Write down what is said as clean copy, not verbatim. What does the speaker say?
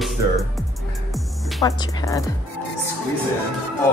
Watch your head. Squeeze in.